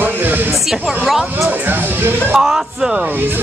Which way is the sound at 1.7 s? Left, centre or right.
Right.